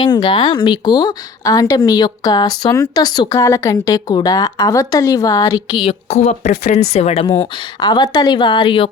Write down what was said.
ముఖ్యంగా మీకు అంటే మీ యొక్క సొంత సుఖాల కంటే కూడా అవతలి వారికి ఎక్కువ ప్రిఫరెన్స్ ఇవ్వడము, అవతలి వారి.